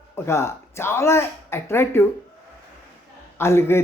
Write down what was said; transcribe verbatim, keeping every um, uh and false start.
ఒక చాలా అట్రాక్టివ్. అలాగే.